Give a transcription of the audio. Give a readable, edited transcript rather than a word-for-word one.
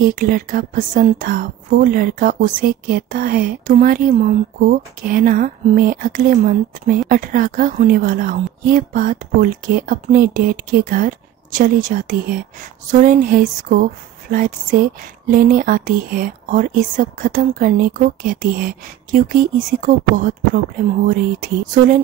एक लड़का पसंद था। वो लड़का उसे कहता है, तुम्हारी मॉम को कहना मैं अगले मंथ में 18 का होने वाला हूँ। ये बात बोल के अपने डैड के घर चली जाती है। सोलेन हेस को फ्लाइट से लेने आती है और इस सब खत्म करने को कहती है क्योंकि इसी को बहुत प्रॉब्लम हो रही थी। सोलेन।